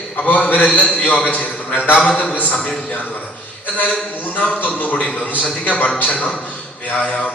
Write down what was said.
അപ്പോൾ ഇവരെല്ലാം യോഗ ചെയ്തിട്ടുണ്ട്. രണ്ടാമത്തെ നമുക്ക് സമയമില്ല എന്ന് പറയാം. എന്നാലും മൂന്നാമത്തെ ഒന്നുകൂടി ഉണ്ട്, ഒന്ന് ശ്രദ്ധിക്കുക. ഭക്ഷണം, വ്യായാമം.